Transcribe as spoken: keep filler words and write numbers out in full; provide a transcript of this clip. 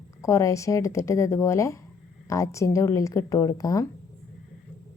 കുറേശ്ശെ എടുത്തിട്ട് ഇതുപോലെ അച്ചിന്റെ ഉള്ളിലേക്ക് ഇട്ട് കൊടുക്കാം.